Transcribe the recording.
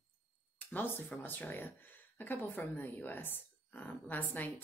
Mostly from Australia, a couple from the US. Last night.